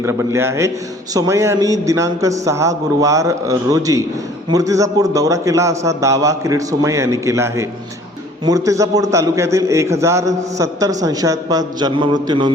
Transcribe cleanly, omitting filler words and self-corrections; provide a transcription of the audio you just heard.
बनले आहे. सोमय्या यांनी दिनांक 6 गुरुवार रोजी मूर्तिजापूर दौरा केला असा दावा किरीट सोमय्या यांनी केला आहे. मूर्तिजापूर तालुक्यातील 1070 संशयास्पद जन्ममृत्यू नोंद.